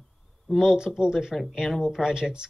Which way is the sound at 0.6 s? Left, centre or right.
Centre.